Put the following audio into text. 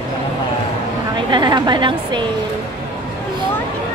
Nakita na naman ng sale.